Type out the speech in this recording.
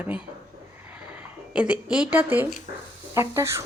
এইটাতে একটা।